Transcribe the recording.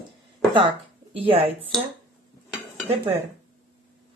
Так, яйця. Тепер.